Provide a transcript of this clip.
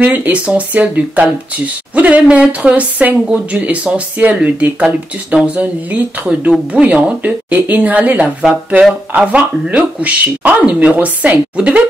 Huile essentielle d'eucalyptus. Vous devez mettre 5 gouttes d'huile essentielle d'eucalyptus dans un litre d'eau bouillante et inhaler la vapeur avant le coucher. En numéro 5, vous devez